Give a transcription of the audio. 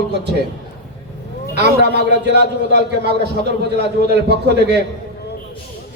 করছে। আমরা মাগুরা জেলা যুবদলকে মাগুরা সদর উপজেলা যুবদলের পক্ষ থেকে।